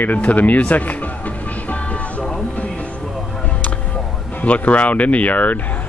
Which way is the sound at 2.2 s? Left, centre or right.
Centre.